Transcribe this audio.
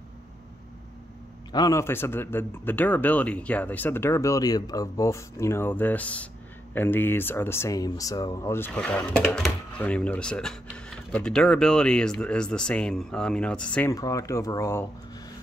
I don't know if they said the durability. Yeah, they said the durability of both, you know, this and these are the same. So I'll just put that in the back so I don't even notice it. But the durability is the same. You know, it's the same product overall.